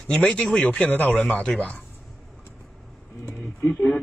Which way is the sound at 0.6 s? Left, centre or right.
Left.